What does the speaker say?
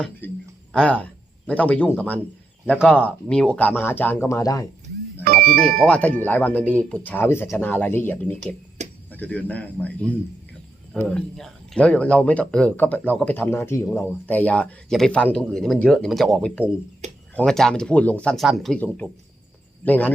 ทิ้งครับ ไม่ต้องไปยุ่งกับมัน แล้วก็มีโอกาสมาหาอาจารย์ก็มาได้ มาที่นี่เพราะว่าถ้าอยู่หลายวันมันมีปุจฉาวิสัชนารายละเอียดมันมีเก็บ อาจจะเดือนหน้าใหม่ อืม ครับ เออ แล้วเราไม่ต้องก็เราก็ไปทำหน้าที่ของเรา แต่อย่าไปฟังตรงอื่นนี่มันเยอะเดี๋ยวมันจะออกไปปรุง ของอาจารย์มันจะพูดลงสั้นๆที่ตรงจุดไม่งั้น